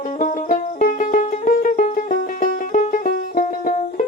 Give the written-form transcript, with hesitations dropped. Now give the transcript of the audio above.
(no speech)